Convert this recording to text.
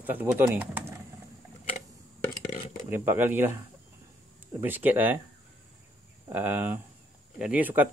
Satu botol ni. Boleh 4 kali lah. Lebih sikit lah eh. Jadi suka.